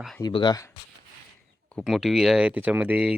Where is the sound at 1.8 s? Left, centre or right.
Centre.